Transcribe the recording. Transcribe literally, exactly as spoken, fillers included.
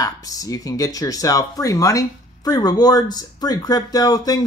Apps. You can get yourself free money, free rewards, free crypto, things.